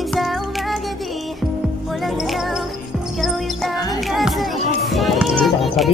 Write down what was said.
Sa umaga di mo lang alam, ikaw yung tanging nasa isip. Sabi.